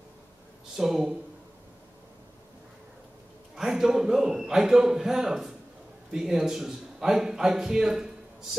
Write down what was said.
So I don't know. I don't have the answers. I can't.